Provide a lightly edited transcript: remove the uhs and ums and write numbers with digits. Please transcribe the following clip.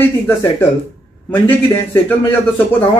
एकदां सेटल म्हणजे कितें? सेटल म्हणजे आतां सपोज हांव.